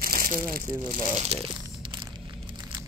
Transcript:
What do I do with all this?